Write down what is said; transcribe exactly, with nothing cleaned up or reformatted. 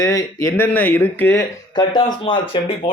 என்னென்ன இருக்குது, cut off marks எப்படி.